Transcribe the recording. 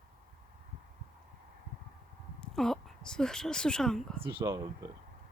O, słyszałem go. Słyszałem też.